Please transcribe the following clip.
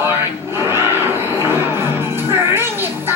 Bring it.